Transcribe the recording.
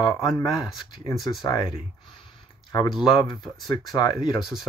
unmasked in society. I would love society,